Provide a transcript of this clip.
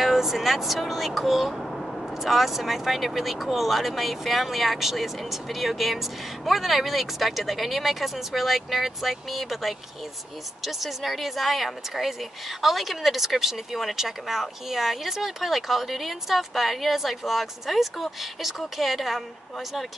And that's totally cool. It's awesome. I find it really cool. A lot of my family actually is into video games more than I really expected. Like, I knew my cousins were like nerds like me, but like he's just as nerdy as I am. It's crazy. I'll link him in the description if you want to check him out. He doesn't really play like Call of Duty and stuff, but he does like vlogs, and so he's cool. He's a cool kid. Well, he's not a kid.